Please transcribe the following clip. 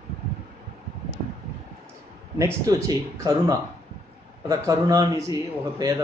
Next వచ్చి కరుణ. అదే కరుణ అనేసి ఒక పేద.